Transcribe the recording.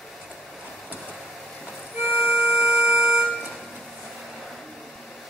(no speech)